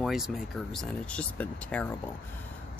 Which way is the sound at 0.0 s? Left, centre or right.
Centre.